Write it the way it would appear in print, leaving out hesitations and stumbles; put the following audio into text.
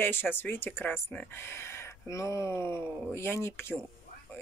Я сейчас, видите, красная. Но я не пью.